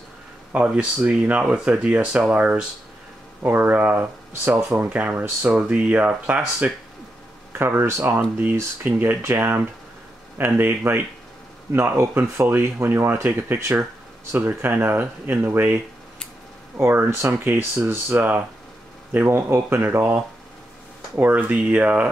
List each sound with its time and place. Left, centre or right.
0.5 s speech: centre
7.5 s speech: right
18.1 s speech: right